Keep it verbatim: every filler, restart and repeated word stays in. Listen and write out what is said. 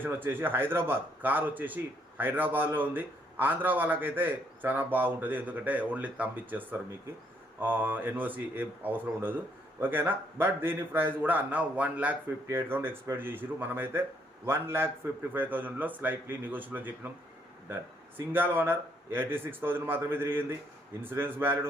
వచ్చేసి హైదరాబాద్. కార్ వచ్చేసి హైదరాబాద్లో ఉంది. ఆంధ్ర వాళ్ళకైతే చాలా బాగుంటుంది, ఎందుకంటే ఓన్లీ తంబ్ ఇచ్చేస్తారు మీకు, ఎన్ఓసి ఏం అవసరం ఉండదు, ఓకేనా? బట్ దీని ప్రైస్ కూడా అన్న one lakh fifty eight thousand expect చేసిరు. మనమైతే one lakh fifty five థౌసండ్లో slightly negotiable అని చెప్పినాం. Done. Single owner, eighty six thousand మాత్రమే తిరిగింది. Insurance valid.